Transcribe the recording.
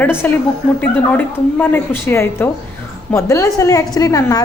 ಎರಡು ಸಲ ಬುಕ್ ಮುಟ್ಟಿದ್ದು ನೋಡಿ ತುಂಬಾ ಖುಷಿ ಆಯಿತು. ಮೊದಲನೇ ಸಲ ಆ್ಯಕ್ಚುಲಿ ನಾನು.